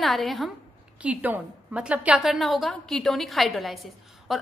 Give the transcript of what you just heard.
आ रहे हैं हम कीटोन, मतलब क्या करना होगा, कीटोनिक हाइड्रोलाइसिस। और